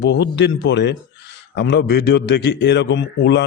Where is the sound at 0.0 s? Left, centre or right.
Left.